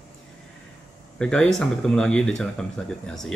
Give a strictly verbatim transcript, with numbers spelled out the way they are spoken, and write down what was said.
Oke guys, sampai ketemu lagi di channel kami selanjutnya. See.